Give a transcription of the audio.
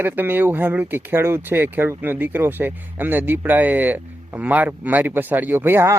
તમે એવું સાંભળ્યું કે ખેડૂત છે, ખેડૂતનો દીકરો છે, એમને દીપડાએ માર મારી પસાડ્યો. ભાઈ હા.